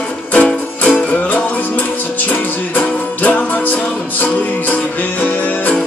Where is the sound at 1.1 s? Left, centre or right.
Left.